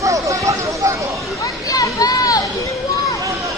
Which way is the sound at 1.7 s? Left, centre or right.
Left.